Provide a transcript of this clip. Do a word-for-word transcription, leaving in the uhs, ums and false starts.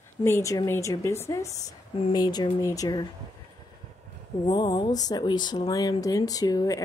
Major, major business, major, major walls that we slammed into.